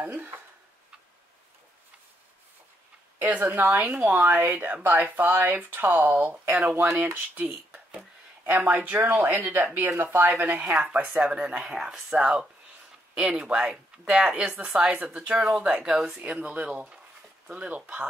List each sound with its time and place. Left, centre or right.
0.0 s speech: right
3.2 s speech: right
8.5 s speech: right